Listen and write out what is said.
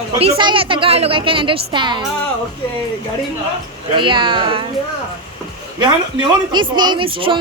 Bisaya, Tagalog, I can understand. Ah, okay. Galing na. Yeah. His name is Chung.